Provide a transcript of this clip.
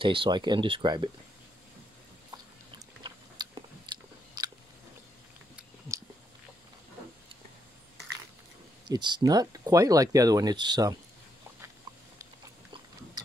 Tastes like and describe it. It's not quite like the other one. It's